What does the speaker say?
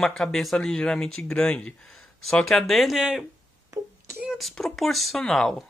Uma cabeça ligeiramente grande. Só que a dele é um pouquinho desproporcional.